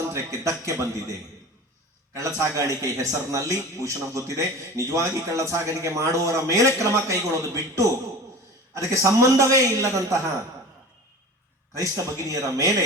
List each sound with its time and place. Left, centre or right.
0.1 s a man's voice: right
2.4 s a man's voice: right
12.3 s a man's voice: right